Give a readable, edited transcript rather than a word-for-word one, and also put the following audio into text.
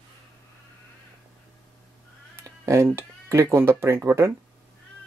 And click on the print button.